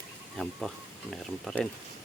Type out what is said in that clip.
Yan po, meron pa rin.